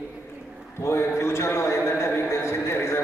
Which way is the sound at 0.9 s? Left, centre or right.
Left.